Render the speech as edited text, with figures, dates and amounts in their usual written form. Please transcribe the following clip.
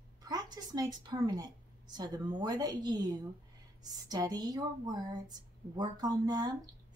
Practice makes permanent, so the more that you study your words, work on them,